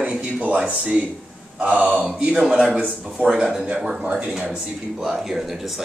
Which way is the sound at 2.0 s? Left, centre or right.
Centre.